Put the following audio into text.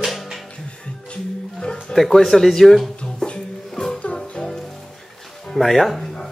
T'as quoi sur les yeux? Maya?